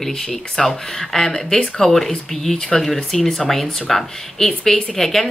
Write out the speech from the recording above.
Really chic. So this cord is beautiful. You would have seen this on my Instagram. It's basically, again,